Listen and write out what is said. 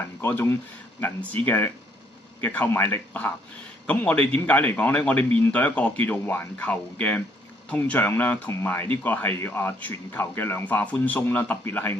嗰種銀紙嘅購買力嚇。咁我哋點解嚟講呢？我哋面對一個叫做環球嘅通脹啦，同埋呢個係全球嘅量化寬鬆啦，特別係。